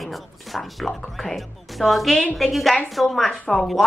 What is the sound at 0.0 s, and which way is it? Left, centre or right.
Speech, centre.